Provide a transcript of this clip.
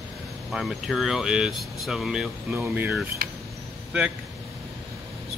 My material is 7 millimeters thick.